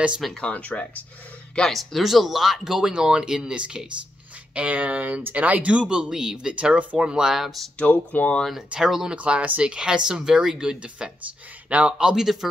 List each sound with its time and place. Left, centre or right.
0.4 s speech: left
1.6 s speech: centre
2.9 s speech: right
4.6 s speech: right; by 6.5 s centre
6.5 s speech: right
7.0 s speech: centre
7.8 s speech: left
8.7 s speech: right; by 12.4 s centre